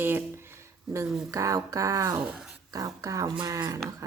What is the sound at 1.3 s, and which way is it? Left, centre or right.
Speech, right.